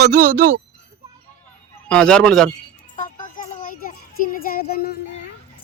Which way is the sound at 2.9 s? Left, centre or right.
Left.